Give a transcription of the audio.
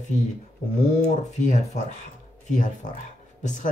في أمور فيها الفرحة، فيها الفرحة. بس.